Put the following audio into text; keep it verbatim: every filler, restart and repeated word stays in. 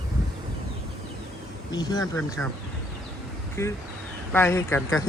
มีเฮือนเพิ่นครับ คือ ไล่ให้กันกับ